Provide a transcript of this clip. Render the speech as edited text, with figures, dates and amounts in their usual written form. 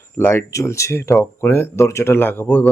Light জ্বলছে, এটা of করে দরজাটা লাগাবো এবার।